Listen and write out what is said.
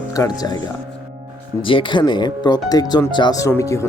জায়গা, যেখানে প্রত্যেকজন চা শ্রমিকই।